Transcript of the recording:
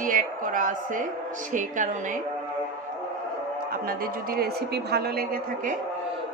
Add করা আছে সেই কারণে। আপনাদের যদি রেসিপি ভালো লেগে থাকে।